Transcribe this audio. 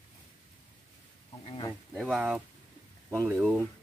Không ăn đây, để qua nguyên liệu.